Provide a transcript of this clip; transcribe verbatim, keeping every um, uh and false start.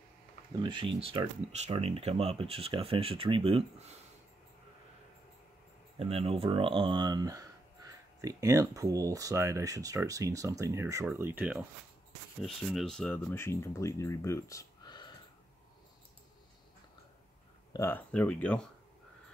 The machine's start, starting to come up. It's just got to finish its reboot. And then over on the Antpool side, I should start seeing something here shortly too, as soon as uh, the machine completely reboots. Ah, there we go.